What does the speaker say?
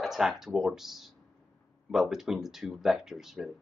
Attack towards, well, between the two vectors, really.